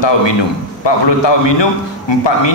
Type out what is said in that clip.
Tahun minum. 40 tahun minum, 4.